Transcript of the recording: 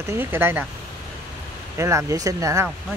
Thứ nhất ở đây nè, để làm vệ sinh nè, thấy không? Nó.